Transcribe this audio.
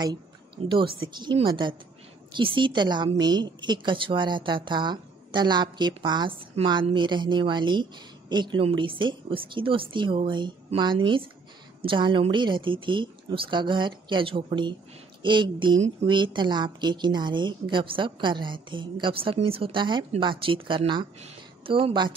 दोस्त की मदद। किसी तालाब में एक कछुआ रहता था। तालाब के पास मांद में रहने वाली एक लोमड़ी से उसकी दोस्ती हो गई। मांद मीन्स जहाँ लोमड़ी रहती थी उसका घर या झोपड़ी। एक दिन वे तालाब के किनारे गपशप कर रहे थे। गपशप मीन्स होता है बातचीत करना। तो बातचीत।